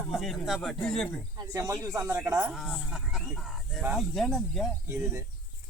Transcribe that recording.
Symbol చూసి అన్నారు ఇక్కడ. ఇదేనండి. ఇది.